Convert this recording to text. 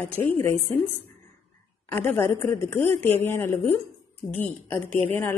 திராட்சை, ரைசன்ஸ். அதை வறுக்கிறதுக்கு தேவையான அளவு கீ, அது தேவையான அளவு.